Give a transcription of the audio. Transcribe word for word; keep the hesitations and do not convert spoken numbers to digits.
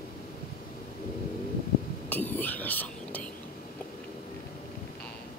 Do you hear something?